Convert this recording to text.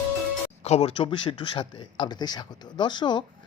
খবর 24x7 আপনাদের স্বাগত। দর্শক,